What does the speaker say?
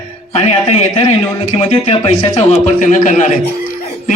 आणि आता येणाऱ्या निवडणुकीमध्ये त्या पैशाचा वापर त्यांना करणार आहेत.